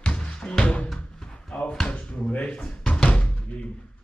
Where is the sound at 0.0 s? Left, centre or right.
Left.